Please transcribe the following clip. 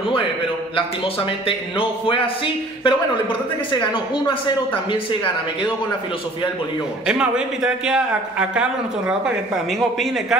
9, pero lastimosamente no fue así. Pero bueno, lo importante es que se ganó 1-0, también se gana. Me quedo con la filosofía del Bolillo Gómez. Es más, voy a invitar aquí a Carlos, nuestro narrador, para que también opine.